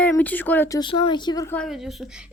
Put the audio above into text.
Müthiş gol atıyorsun ama 2-1 kaybediyorsun.